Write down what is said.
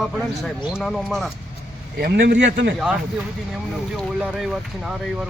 પડે ને સાહેબ, હું નાનો માણસ. એમને એમ રહ્યા તમે? 8 દી સુધી ને એમને એમ રહ્યો, ઓલા રવિવારથી ને આ રવિવાર.